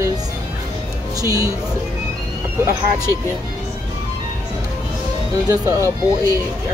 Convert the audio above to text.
Cheese, I put a hot chicken, and just a boiled egg. I